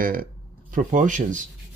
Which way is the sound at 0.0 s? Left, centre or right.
Right.